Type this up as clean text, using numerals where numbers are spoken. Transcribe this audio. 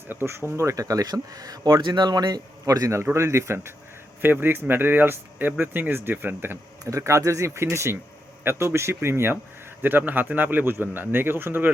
এত সুন্দর একটা কালেকশন, অরিজিনাল মানে original, totally different fabrics, materials, everything is different. দেখেন এটার কাজের যে ফিনিশিং এত বেশি প্রিমিয়াম, যেটা আপনি হাতে না পেলে বুঝবেন না। নেকে খুব সুন্দর করে।